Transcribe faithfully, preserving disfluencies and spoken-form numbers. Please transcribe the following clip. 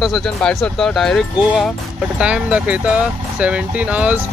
महाराष्ट्राच्यान भायर सरता direct Goa. Time दाखयता सेव्हन्टीन आवर्स.